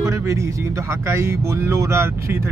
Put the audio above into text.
করে বেরিয়েছি, কিন্তু হাকাই বললো ওরা 3:30।